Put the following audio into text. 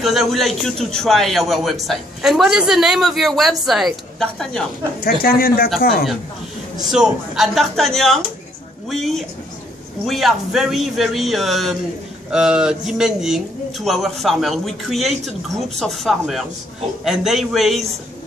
Because I would like you to try our website. And what is the name of your website? D'Artagnan. D'Artagnan.com. D'Artagnan. So at D'Artagnan, we are very, very demanding to our farmers. We created groups of farmers, and they raise